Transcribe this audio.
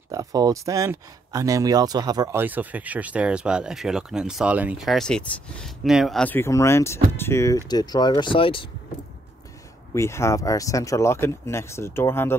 that folds down, and then we also have our ISOFixtures there as well if you're looking to install any car seats. Now as we come round to the driver's side, we have our central locking next to the door handle.